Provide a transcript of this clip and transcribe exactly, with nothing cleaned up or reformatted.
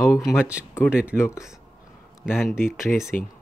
How much good it looks than the tracing.